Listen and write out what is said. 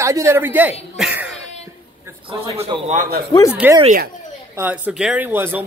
I do that every day. It's curling with a lot less. Where's Gary at? So Gary was almost.